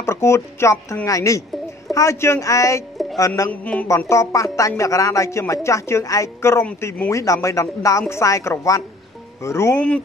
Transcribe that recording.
ប្រកួតចប់ថ្ងៃនេះហើយ ជើងឯកនឹងបន្តប៉ះតាញ់មករា ដែលជាម្ចាស់ជើងឯកក្រុមទី1 ដើម្បីដណ្ដើមខ្សែក្រវ៉ាត់រួម។